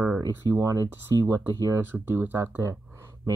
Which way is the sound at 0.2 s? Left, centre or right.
Right.